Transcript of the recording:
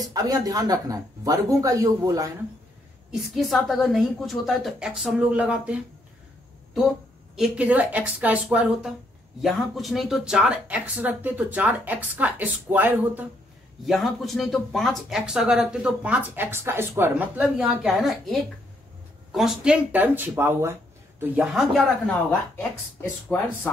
अब यहां ध्यान रखना है, वर्गों का योग बोला है ना, इसके साथ अगर नहीं कुछ होता है तो x हम लोग लगाते हैं, तो एक के जगह x का स्क्वायर होता, यहां कुछ नहीं तो 4x रखते तो 4x का स्क्वायर होता, यहां कुछ नहीं तो 5x अगर रखते तो 5x का स्क्वायर, मतलब यहां क्या है ना, एक कांस्टेंट टर्म छिपा हुआ है, तो यहां क्या रखना होगा, x square.